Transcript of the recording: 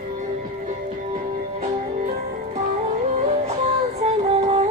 白云飘在那。